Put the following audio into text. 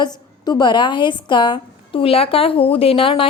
तू बरा आहेस का? तुला काय होऊ देणार नाही.